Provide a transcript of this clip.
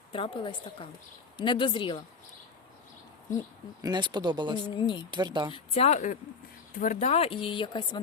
Трапилась така. Недозріла. Не сподобалась. Ні. Тверда. Ця тверда і якась вона.